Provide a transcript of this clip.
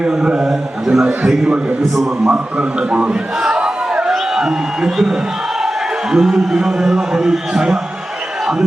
ಅಂದ್ರೆ ಅದನ್ನ ಧೈರ್ಯವಾಗಿ ಎದುರಿಸೋವಾಗ ಮಾತ್ರ ಅಂತ ಕೊಡೋದು. ಅಲ್ಲಿ ಗೆದ್ರೆ ಮುಂದೆ ದಿನದೆಲ್ಲ ಬರೀ ಜಯ. ಅದು.